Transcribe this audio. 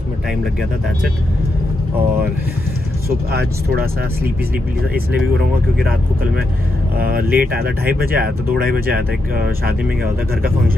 उसमें टाइम लग गया था, that's it. और सो आज थोड़ा सा स्लीपी स्लीपी इसलिए भी हो रहा हूँ क्योंकि रात को कल मैं लेट आया था, 2:30 बजे आया था, 2-2:30 बजे आया था। एक शादी में गया था, घर का फंक्शन।